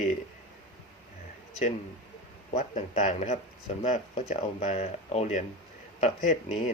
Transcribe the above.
เช่น วัดต่างๆนะครับ ส่วนมากก็จะเอาเหรียญประเภทนี้